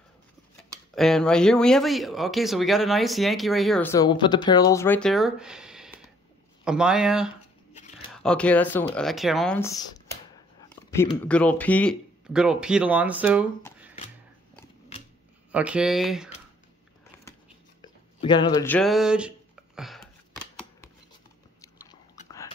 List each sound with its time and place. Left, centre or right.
0.9 s speech: centre
7.7 s a sound: left
8.1 s speech: centre
15.5 s speech: centre
17.8 s speech: centre